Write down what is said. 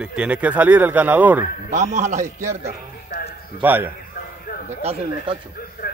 Tiene que salir el ganador. Vamos a la izquierda. Vaya. Descansen, muchachos.